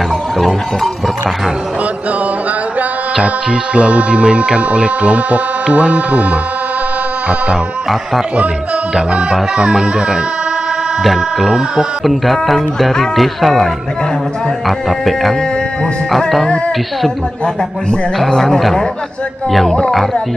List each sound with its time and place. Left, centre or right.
3.7 s speech: right
9.1 s music: right
11.3 s speech: centre
16.2 s music: centre
18.4 s speech: centre